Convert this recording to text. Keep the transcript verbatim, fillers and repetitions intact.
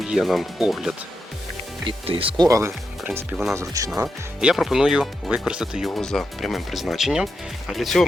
Є нам огляд і тиску, але в принципі вона зручна. Я пропоную використати його за прямим призначенням. А для цього